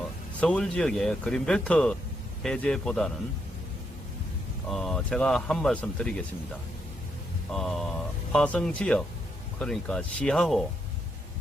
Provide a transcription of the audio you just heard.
서울 지역의 그린벨트 해제보다는 제가 한 말씀 드리겠습니다. 화성 지역, 그러니까 시화호.